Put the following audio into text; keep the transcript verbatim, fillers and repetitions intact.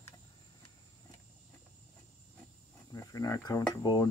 If you're not comfortable,